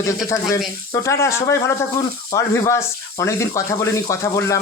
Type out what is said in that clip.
দেখতে থাকবেন। তো টাটা, সবাই ভালো থাকুন, অল ভিভাস। অনেকদিন কথা বলিনি, কথা বললাম।